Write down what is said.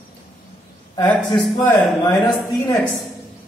X square minus 3x।